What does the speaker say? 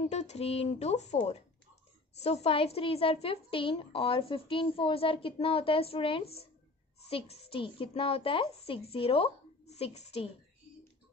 Into 3 into 4. So 5 3s are 15 और 15 4s are कितना होता है स्टूडेंट्स? 60। कितना होता है? 60 60।